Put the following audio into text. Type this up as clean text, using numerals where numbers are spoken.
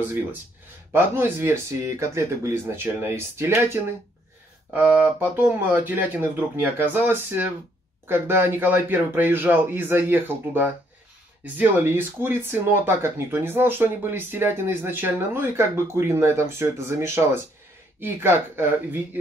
Развилась. По одной из версий, котлеты были изначально из телятины. А потом телятины вдруг не оказалось, когда Николай I проезжал и заехал туда. Сделали из курицы, но так как никто не знал, что они были из телятины изначально, ну и как бы куриное там все это замешалось. И как